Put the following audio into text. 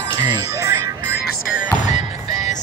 Okay.